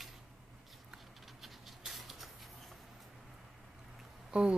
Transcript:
Oh.